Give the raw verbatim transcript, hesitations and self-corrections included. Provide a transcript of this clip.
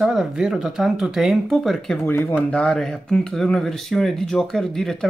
Davvero da tanto tempo, perché volevo andare appunto ad una versione di Joker direttamente.